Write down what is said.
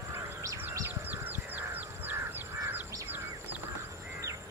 (no speech)